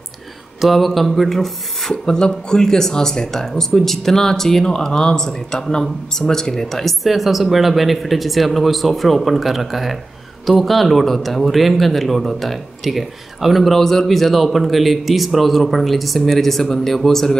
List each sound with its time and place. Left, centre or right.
0.6 s speech: centre